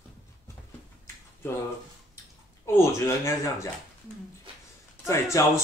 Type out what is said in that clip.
就我觉得应该是这样讲，在交。